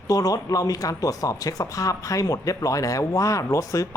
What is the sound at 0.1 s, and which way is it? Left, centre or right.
Speech, left.